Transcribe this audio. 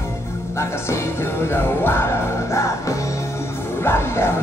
Like a sea to the water, run down.